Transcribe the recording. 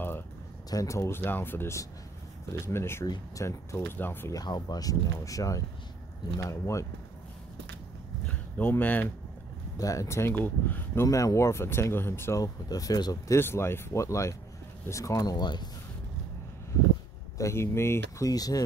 10 toes down for this ministry, 10 toes down for Yahweh Bashem Yahawashi, no matter what. No man warreth entangle himself with the affairs of this life. What life? This carnal life. That he may please him.